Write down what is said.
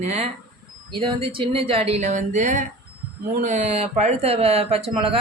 இதை வந்து சின்ன ஜாடியில் வந்து 3 பழுத்த பச்சை மிளகா.